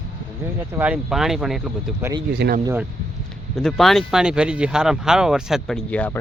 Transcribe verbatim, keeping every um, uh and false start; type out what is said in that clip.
જોઈ રહ્યા છો, વાડીમાં પાણી પણ એટલું બધું ભરી ગયું છે ને, આમ જો બધું પાણી જ પાણી ભરી ગયું. સારામાં સારો વરસાદ પડી ગયો આપણે.